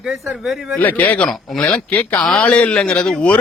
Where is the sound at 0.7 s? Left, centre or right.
Left.